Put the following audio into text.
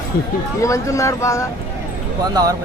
ఈ మంచి ఉన్నాడు బాగా.